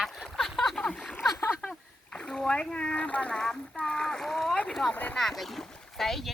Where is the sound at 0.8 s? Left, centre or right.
Centre.